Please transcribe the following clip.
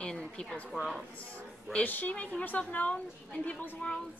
in people's worlds. Right. Is she making herself known in people's worlds?